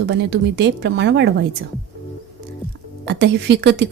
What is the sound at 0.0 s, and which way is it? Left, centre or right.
A woman's voice, right.